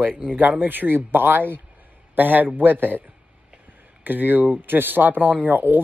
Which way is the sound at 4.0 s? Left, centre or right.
Right.